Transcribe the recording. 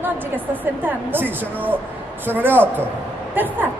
Oggi che sto sentendo? Sì, sono le 8. Perfetto.